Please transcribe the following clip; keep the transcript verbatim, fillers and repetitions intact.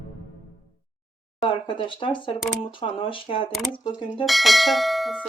Arkadaşlar, Serap'ın mutfağına hoş geldiniz. Bugün de paça nasıl